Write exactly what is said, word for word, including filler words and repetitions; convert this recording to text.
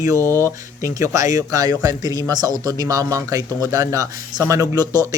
Thank you kaayo kayo kay Auntie Rima sa utod ni Mamang kay tungod ana sa manugluto.